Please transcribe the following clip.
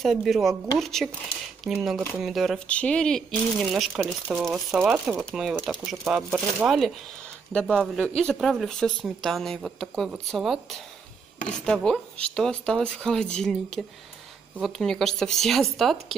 Беру огурчик, немного помидоров черри и немножко листового салата. Вот мы его так уже пообрывали. Добавлю и заправлю все сметаной. Вот такой вот салат из того, что осталось в холодильнике. Вот, мне кажется, все остатки.